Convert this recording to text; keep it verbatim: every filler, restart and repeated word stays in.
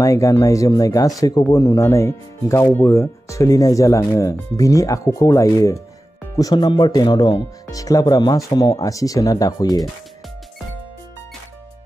गाननाय जोमनाय गासैखौबो नुनानै गावबो सोलिनाय जालाङो, बिनि आखुखौ लायो। कुइसन नाम्बार टेनाव दं, सिख्लाफोरा मा समाव आसि सोना दाख'यो?